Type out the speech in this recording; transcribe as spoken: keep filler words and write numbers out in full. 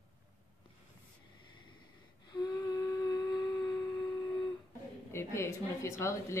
P A to hundrede fireogtredive, det.